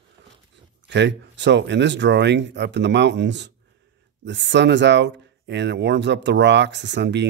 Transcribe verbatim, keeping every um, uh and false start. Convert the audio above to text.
Okay, so in this drawing up in the mountains, the sun is out and it warms up the rocks, the sun beating.